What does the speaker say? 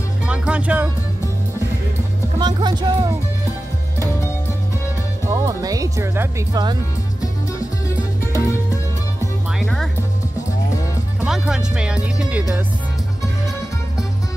Come on, Cruncho. Come on, Cruncho. Oh, a major. That'd be fun. Minor. Come on, Crunch Man. You can do this.